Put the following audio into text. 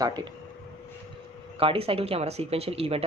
Started. Cardiac cycle क्या हमारा sequential event है।